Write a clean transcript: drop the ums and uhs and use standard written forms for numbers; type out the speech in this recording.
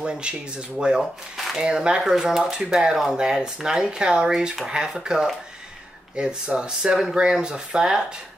Blend cheese as well. And the macros are not too bad on that. It's 90 calories for half a cup. It's 7 grams of fat.